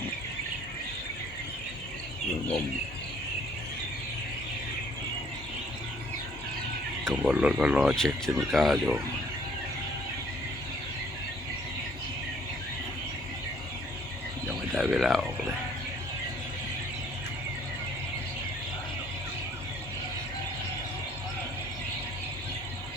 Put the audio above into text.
งม ขบวนรถก็รอเช็คสินค้าอยู่ ยังไม่ได้เวลาออกเลย